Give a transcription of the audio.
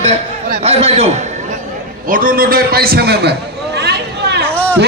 এই বাইদেউ, অৰুণোদয় পাইছেনে নাই?